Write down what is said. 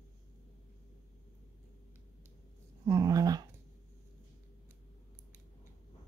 Voilà.